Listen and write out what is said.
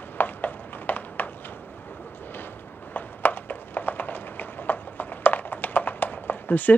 נוסיף.